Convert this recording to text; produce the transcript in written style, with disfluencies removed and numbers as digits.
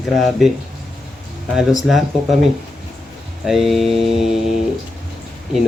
Grabe. Halos lahat po kami ay.